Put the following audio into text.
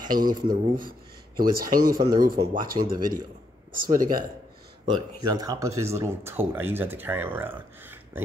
Hanging from the roof. He was hanging from the roof and watching the video. I swear to God. Look, he's on top of his little tote. I use that to carry him around. And